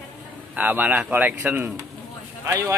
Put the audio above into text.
Amanah Collection. Ayo.